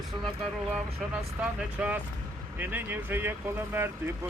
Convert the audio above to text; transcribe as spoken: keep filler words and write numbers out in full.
Кажу вам, що настане час, і нині вже є, коли мертві.